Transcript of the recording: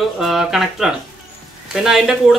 കണക്ടറാണ്. പിന്നെ അതിന്റെ കൂടെ